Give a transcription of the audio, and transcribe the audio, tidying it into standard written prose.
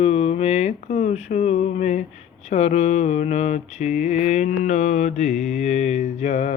কুসুমে কুসুমে চরণ চিহ্ন দিয়ে।